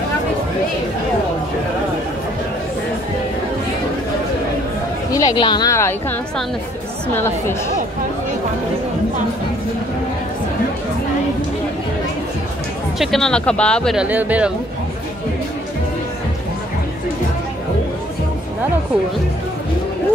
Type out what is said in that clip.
You like Lanara, you can't stand the smell of fish. Chicken on a kebab with a little bit of that are cool.